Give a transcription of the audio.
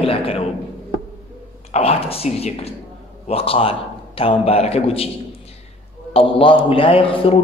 یەکلاکەرەوە بوو، ئەوها تەسیری تێکرد. وقال، تاوانبارەکە گوتی: الله لا يغفر.